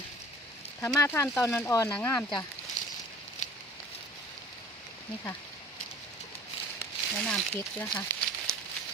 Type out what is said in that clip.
ถ้ามาท่านตอนอ่อนๆนะงามจ้ะ นี่ค่ะ แล้วน้ำพริกนะคะ